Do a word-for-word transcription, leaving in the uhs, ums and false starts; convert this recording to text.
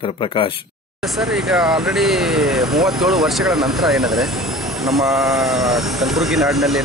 Prakash. Sir, ಈಗ already ಮೂವತ್ತೇಳು ವರ್ಷಗಳ ನಂತರ ಏನಂದರೆ ನಮ್ಮ ಕಲಬುರಗಿ ನಾಡಿನಲ್ಲಿ.